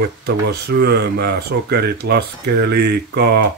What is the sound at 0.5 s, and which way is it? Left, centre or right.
Speech, right.